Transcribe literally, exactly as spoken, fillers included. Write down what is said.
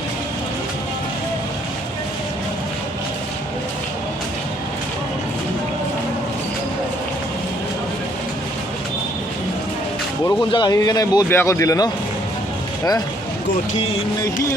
বৰষুণ জাক আহি কেনে বহুত বেয়া কৰি দিলে ন? হে। কঠিন।